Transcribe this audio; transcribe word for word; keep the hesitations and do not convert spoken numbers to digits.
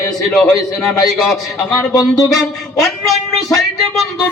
হয়েছিল, হয়েছে না নাই গো? আমার বন্ধুগণ, অন্য অন্য সাইডে বন্ধু।